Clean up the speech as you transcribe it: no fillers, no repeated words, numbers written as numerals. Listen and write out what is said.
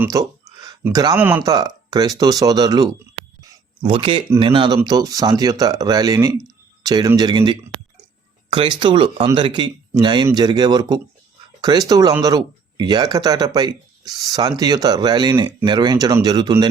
గ్రామమంతా క్రైస్తవ సోదరులు ఒకే నినాదంతో శాంతియుత ర్యాలీని చేయడం జరిగింది. క్రైస్తవులు అందరికీ న్యాయం జరిగే వరకు క్రైస్తవులు అందరూ ఏకతాటపై శాంతియుత ర్యాలీని నిర్వహించడం జరుగుతుందని.